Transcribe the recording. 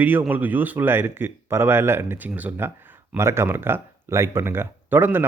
Video உங்களுக்கு யூஸ்ஃபுல்லாக இருக்குது, பரவாயில்ல நினச்சிங்கன்னு சொன்னால் மறக்காம இருக்கா லைக் பண்ணுங்கள். தொடர்ந்து.